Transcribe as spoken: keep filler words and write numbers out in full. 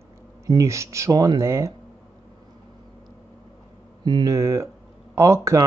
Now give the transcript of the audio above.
Ніщо не, ne, aucun.